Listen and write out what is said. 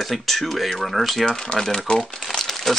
I think two A runners, yeah, identical. That's